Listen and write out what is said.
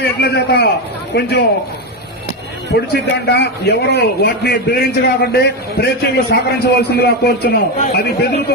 ఎడ్ల చేత కొంచెం పొడిచిద్దంట. ఎవరు వాటిని బెదిరించకాకండి, ప్రేక్షకులు సహకరించవలసిందిగా కోరుచున్నాం. అది బెదురుతూ.